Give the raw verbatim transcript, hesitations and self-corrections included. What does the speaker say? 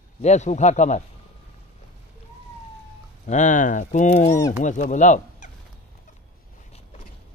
ले सूखा कमर। हाँ, कू हुआ से बुलाओ।